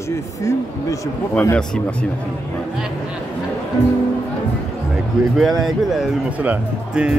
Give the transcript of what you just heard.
Je fume, mais je bois pas. Ouais, merci, merci, merci. Ouais. Écoute, écoute, Alain, écoute le morceau là.